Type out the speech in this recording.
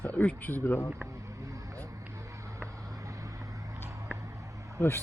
300 gram.